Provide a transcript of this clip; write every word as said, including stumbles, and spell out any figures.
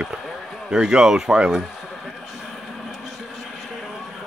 There he goes, finally.